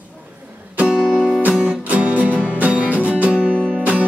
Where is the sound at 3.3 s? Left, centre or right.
Centre.